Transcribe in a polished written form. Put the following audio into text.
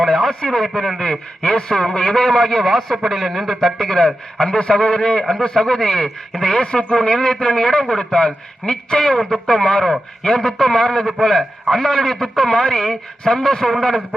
உன்னை ஆசீர்வதிப்பேன் என்று இயேசு உங்க இதயமாகிய வாசப்படியில நின்று தட்டுகிறார். அன்பு சகோதரே, அன்பு சகோதரியே, இந்த இயேசுக்கு உன் இருதயத்தில் நீ இடம் கொடுத்தால் நிச்சயம் உன் துக்கம் மாறும். என் துக்கம் மாறினது போல அன்னாளுடைய துக்கம் மாறி சந்தோஷம் உண்டானது.